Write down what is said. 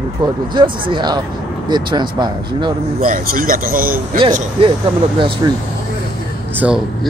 Record this just to see how it transpires. You know what I mean? Right. So you got the whole episode. Yeah, coming up that street. So, you